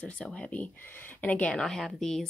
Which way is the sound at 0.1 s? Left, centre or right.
Centre.